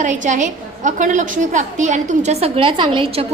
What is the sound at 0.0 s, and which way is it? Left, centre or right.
A woman's voice, right.